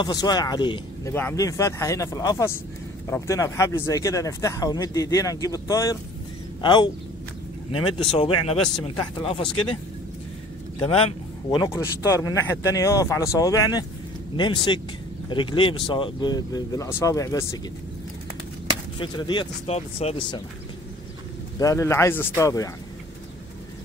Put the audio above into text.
القفص واقع عليه، نبقى عاملين فتحه هنا في القفص، ربطنا بحبل زي كده، نفتحها ونمد ايدينا نجيب الطائر، أو نمد صوابعنا بس من تحت القفص كده، تمام، ونكرش الطائر من الناحية التانية يقف على صوابعنا، نمسك رجليه بالاصابع بس كده. الفكرة دي تصطاد صياد السمك، ده للي عايز يصطاده يعني.